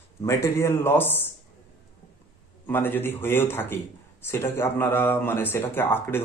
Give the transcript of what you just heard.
Material loss মানে যদি হয়েও থাকে, সেটাকে আপনারা মানে সেটাকে আঁকড়ে।